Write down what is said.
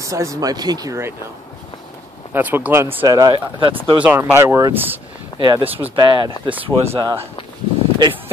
The size of my pinky right now. That's what Glenn said. Those aren't my words. Yeah, this was bad. This was a